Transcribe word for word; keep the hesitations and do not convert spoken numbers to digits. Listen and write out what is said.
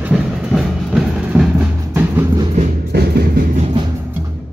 (no speech)